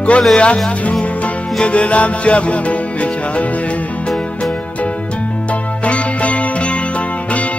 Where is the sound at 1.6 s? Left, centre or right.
Left.